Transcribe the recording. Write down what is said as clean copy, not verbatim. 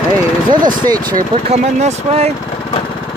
Hey, is there the state trooper coming this way?